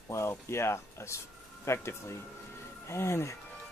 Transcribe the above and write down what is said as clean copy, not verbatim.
Well, yeah, effectively. And